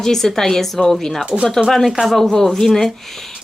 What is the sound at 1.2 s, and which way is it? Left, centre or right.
Speech, right.